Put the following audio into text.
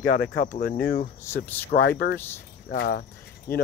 Got a couple of new subscribers.